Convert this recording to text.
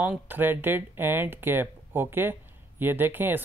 Threaded end cap. Okay, ये देखें।